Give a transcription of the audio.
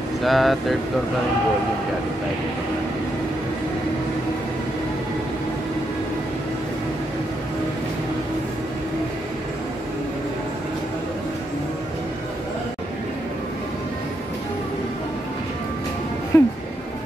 Sa third floor pa rin volume, kaya doon tayo pupunta.